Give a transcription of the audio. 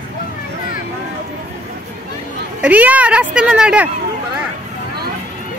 रिया रास्ते में नड़।